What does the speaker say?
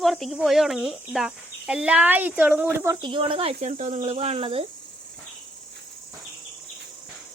പുറത്തേക്ക് പോയി തുടങ്ങി. ഇതാ എല്ലാ ഈച്ചകളും കൂടി പുറത്തേക്ക് പോണ കാഴ്ചയാണ് കേട്ടോ നിങ്ങൾ കാണുന്നത്.